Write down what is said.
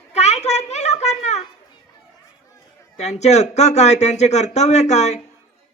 काय कळत नाही लोकांना. त्यांचे हक्क काय, त्यांचे कर्तव्य काय?